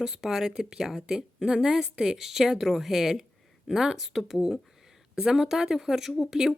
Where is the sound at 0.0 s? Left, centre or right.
Centre.